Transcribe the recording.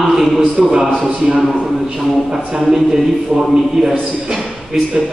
Anche in questo caso siano, diciamo, parzialmente difformi, diversi rispetto.